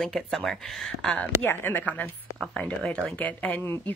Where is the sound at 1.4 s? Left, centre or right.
Left.